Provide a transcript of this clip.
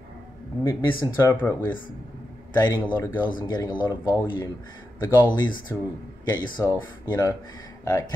Misinterpret with dating a lot of girls and getting a lot of volume. The goal is to get yourself, you know,